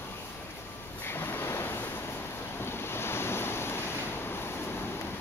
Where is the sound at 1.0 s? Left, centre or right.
Left.